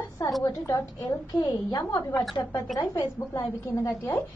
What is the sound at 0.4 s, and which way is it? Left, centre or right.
Speech, left.